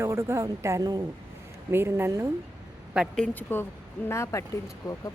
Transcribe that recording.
తోడుగా ఉంటాను. మీరు నన్ను పట్టించుకున్నా పట్టించుకోక.